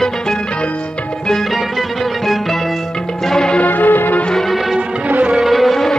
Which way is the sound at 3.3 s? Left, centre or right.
Centre.